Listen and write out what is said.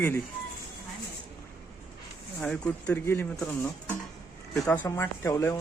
गेली आई कुठं तर गेली मित्रांनो. तिथं असं माठ ठेवलंय.